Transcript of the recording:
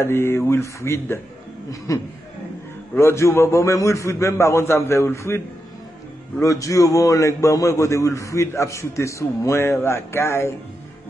Gade Wilfrid. Lòt jou, bon, menm Wilfrid menm, m pa konn sa m fè Wilfrid. Lòt jou yo voye yon link ban mwen kote Wilfrid ap choute sou mwen, bagay.